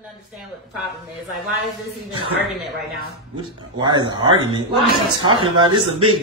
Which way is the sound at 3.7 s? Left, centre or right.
Centre.